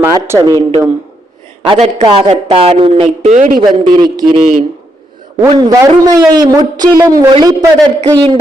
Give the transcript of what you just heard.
மாற்ற வேண்டும். அதற்காகத்தான் உன்னை தேடி வந்திருக்கிறேன். உன் வறுமையை முற்றிலும் ஒழிப்பதற்கு இந்த